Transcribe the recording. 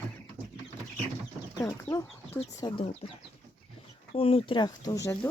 Так, ну тут все добре. У нутрях теж добре.